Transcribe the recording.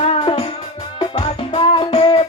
পাতালে।